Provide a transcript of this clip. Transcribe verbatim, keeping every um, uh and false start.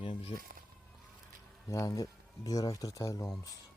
Ham уже yangi bioreaktor tayyorlayapmiz.